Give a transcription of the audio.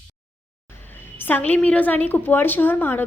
सांगली, मिरज आणि कुपवाड शहर महानगर.